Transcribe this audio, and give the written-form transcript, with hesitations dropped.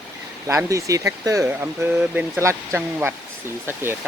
ร้าน PC Tractor อำเภอเบญจลักษ์จังหวัดศรีสะเกษครับ